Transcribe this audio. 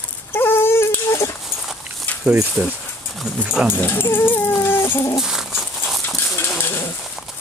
So ist das und nicht anders.